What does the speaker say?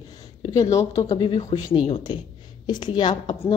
क्योंकि लोग तो कभी भी खुश नहीं होते। इसलिए आप अपना।